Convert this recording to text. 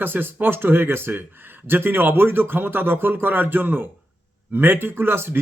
কাছে স্পষ্ট হয়ে গেছে যে তিনি অবৈধ ক্ষমতা দখল করার জন্য মেটিকুলাস।